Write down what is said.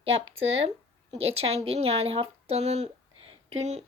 Yaptığım geçen gün, yani haftanın dün.